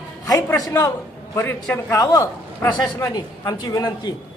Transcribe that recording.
हाही प्रश्न परीक्षण करावं प्रशासनाने, आमची विनंती.